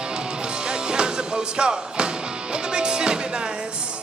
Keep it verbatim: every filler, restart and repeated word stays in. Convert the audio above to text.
Postcard counts a postcard. Won't the big city be nice?